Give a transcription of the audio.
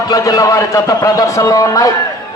జిల్లా వారి జత ప్రదర్శనలో ఉన్నాయి.